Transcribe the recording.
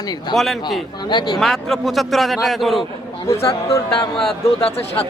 বলেন কি, মাত্র 75,000 টাকা গরু। 75 দাম, দুধ আছে 7।